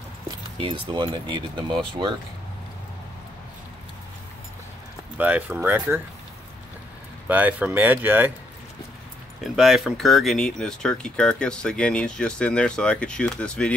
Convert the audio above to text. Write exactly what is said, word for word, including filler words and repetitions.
He's the one that needed the most work. Bye from Wrecker. Bye from Magi. And bye from Kurgan eating his turkey carcass. Again, he's just in there so I could shoot this video.